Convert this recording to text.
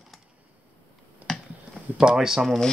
Et pas récemment non.